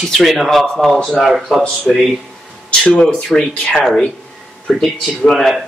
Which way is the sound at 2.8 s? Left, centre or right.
Centre.